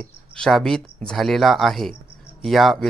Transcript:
साबित झालेला आहे. या.